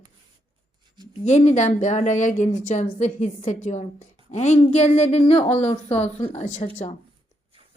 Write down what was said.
Yeniden bir araya geleceğimizi hissediyorum. Engelleri ne olursa olsun aşacağım.